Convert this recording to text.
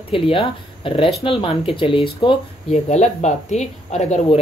लिया, रैशनल मान के चले इसको, ये गलत बात थी। और अगर वो